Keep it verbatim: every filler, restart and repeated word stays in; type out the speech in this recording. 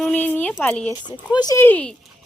নিয়ে পালিয়ে এসছে। খুশি।